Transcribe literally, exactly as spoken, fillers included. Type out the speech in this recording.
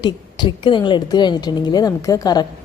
Trick നിങ്ങൾ എടുത്തു കഴിഞ്ഞിട്ടുണ്ടെങ്കിൽ നമുക്ക് കറക്റ്റ്.